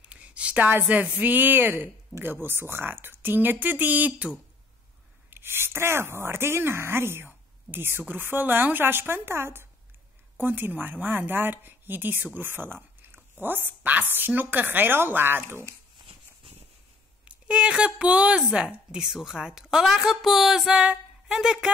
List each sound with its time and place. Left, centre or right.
0.0 s a sound: right
0.7 s speech: right
5.3 s a woman's voice: right
10.3 s a woman's voice: right
17.2 s a woman's voice: right